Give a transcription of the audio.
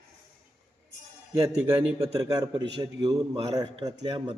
या तिघांनी पत्रकार परिषद घेऊन महाराष्ट्रातल्या.